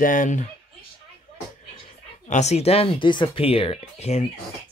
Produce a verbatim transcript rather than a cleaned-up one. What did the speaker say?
Then, as he then disappeared, he.